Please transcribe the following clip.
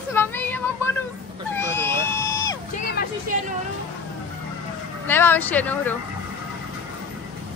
Mami, já mám bonus. Čekej, máš ještě jednu hru? Nemám ještě jednu hru.